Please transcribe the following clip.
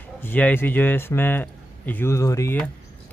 ये आईसी जो है इसमें यूज़ हो रही है।